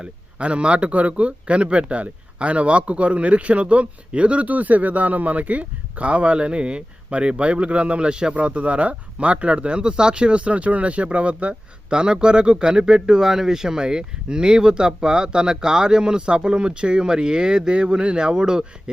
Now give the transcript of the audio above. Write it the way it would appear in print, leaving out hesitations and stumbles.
ఆయన మాట కొరకు కనిపెట్టాలి. ఆయన వాక్కు కొరకు నిరీక్షణతో ఎదురు చూసే విధానం మనకి కావాలని మరి బైబిల్ గ్రంథంలో యెషయా ప్రవక్త ద్వారా మాట్లాడుతున్నాడు. ఎంత సాక్ష్యం ఇస్తున్నాడు చూడండి యెషయా ప్రవక్త. తన కొరకు కనిపెట్టు వాని విషయమై నీవు తప్ప తన కార్యమును సఫలము చేయు మరి ఏ దేవుని ఎవడు.